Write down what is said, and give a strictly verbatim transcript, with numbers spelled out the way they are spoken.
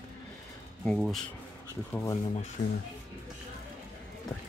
Углошлифовальной машины. Так.